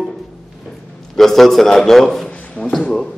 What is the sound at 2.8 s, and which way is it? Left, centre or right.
Speech, centre.